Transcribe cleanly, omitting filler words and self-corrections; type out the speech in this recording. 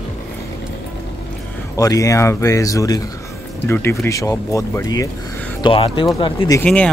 और ये यहाँ पे Zurich duty free shop बहुत बड़ी है, तो आते वक्त आरती देखेंगे।